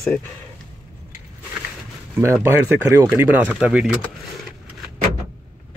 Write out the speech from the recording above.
से मैं बाहर से खड़े होकर नहीं बना सकता वीडियो।